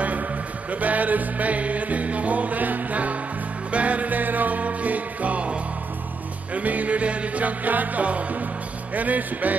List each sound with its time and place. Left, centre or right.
0.7 s music: right
8.9 s speech: right